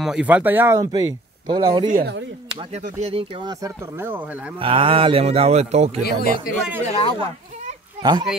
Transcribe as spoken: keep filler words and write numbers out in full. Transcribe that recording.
Y falta ya, don Pi. Todas las orillas. Más que estos días dicen que van a hacer torneos. Se las hemos Ah, le hemos dado de toque, papá. Yo quería tirar agua. ¿Ah?